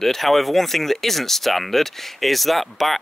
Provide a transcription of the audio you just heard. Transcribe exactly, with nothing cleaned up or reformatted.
However, one thing that isn't standard is that back